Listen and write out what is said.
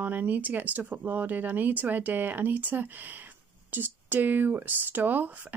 I need to get stuff uploaded, I need to edit, I need to just do stuff.